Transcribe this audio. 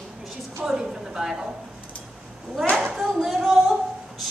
She's quoting from the Bible. Let the little